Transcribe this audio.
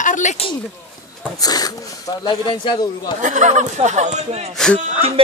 Arlecchino. L'evidenziatore, guarda.